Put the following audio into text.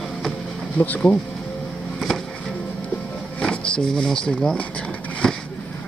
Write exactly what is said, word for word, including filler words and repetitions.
Looks cool. Let's see what else they got.